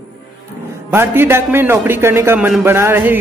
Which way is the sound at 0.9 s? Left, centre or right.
Right.